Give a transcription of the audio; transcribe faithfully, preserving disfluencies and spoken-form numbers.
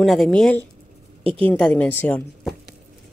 Luna de miel y Quinta dimensión.